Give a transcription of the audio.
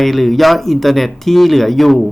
หรือยอดอินเทอร์เน็ตที่เหลืออยู่